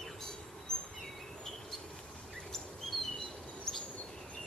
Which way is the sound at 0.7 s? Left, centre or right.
Centre.